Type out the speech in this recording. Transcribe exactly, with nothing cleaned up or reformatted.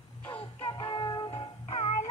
Peekaboo. I